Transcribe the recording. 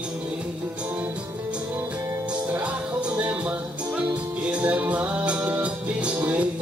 Страху нема і нема пітьми.